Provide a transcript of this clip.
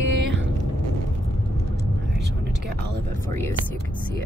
I just wanted to get all of it for you so you could see.